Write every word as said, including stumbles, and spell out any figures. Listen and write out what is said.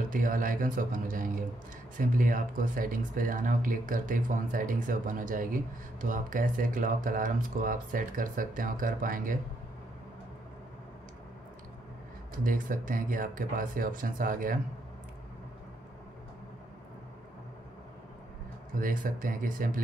करते ही all icons open हो जाएंगे। सिंपली आपको सेटिंग्स पे जाना और क्लिक करते ही phone settings open हो जाएगी। तो आप कैसे क्लॉक अलार्म्स को आप सेट कर सकते हैं और कर पाएंगे। तो देख सकते हैं कि आपके पास ये ऑप्शंस आ गया। तो देख सकते हैं कि सिंपली।